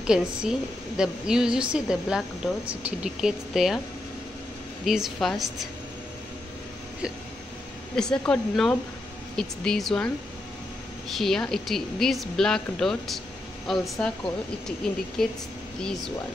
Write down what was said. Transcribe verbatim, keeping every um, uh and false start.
You can see the you, you see the black dots, it indicates there this first. The second knob, it's this one here. It this black dot or circle, it indicates this one.